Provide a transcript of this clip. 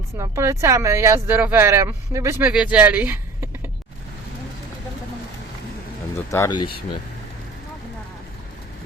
No, polecamy jazdę rowerem, gdybyśmy wiedzieli. Dotarliśmy.